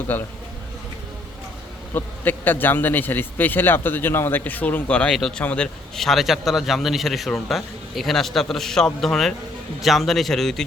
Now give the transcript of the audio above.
Colour. প্রত্যেকটা Jamdani sari specially আপনাদের জন্য আমাদের একটা শোরুম করা। এটা হচ্ছে আমাদের 4.5 তলা জামদানি শাড়ির শোরুমটা। এখানে আসলে আপনারা সব ধরনের জামদানি শাড়ি, ঐতিহ্য।